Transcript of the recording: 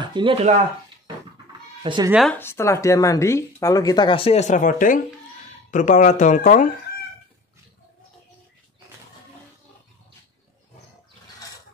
Ini adalah hasilnya setelah dia mandi, lalu kita kasih extra fooding berupa ulat hongkong.